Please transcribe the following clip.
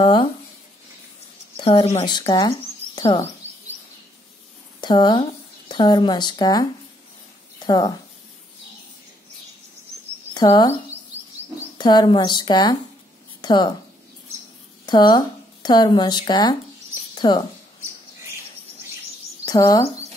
Thermos का थ, थ थर्मस का थ, थ थर्मस का थ, थ थर्मस का थ, थ।